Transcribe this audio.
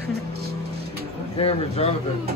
Cameron, Jonathan.